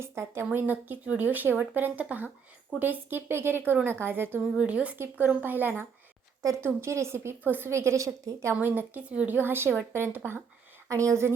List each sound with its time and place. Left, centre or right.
0.0 s speech: right
0.5 s speech: right
4.5 s speech: centre
6.6 s speech: right
7.4 s speech: right
7.7 s a woman's voice: right
8.6 s speech: right
10.8 s speech: right